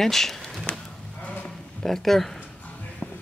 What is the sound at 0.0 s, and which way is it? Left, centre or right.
Speech, centre.